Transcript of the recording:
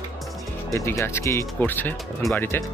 এদিকে আজকে ইট পড়ছে এখন বাড়িতে।